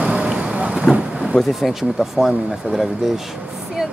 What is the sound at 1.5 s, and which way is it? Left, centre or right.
Speech, centre.